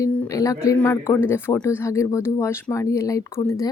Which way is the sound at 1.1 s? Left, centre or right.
Left.